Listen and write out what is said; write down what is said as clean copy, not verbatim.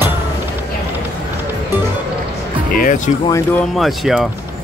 Yeah, Chuco ain't doing much, y'all.